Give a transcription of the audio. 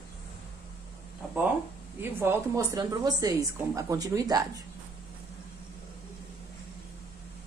Tá bom? E volto mostrando pra vocês a continuidade.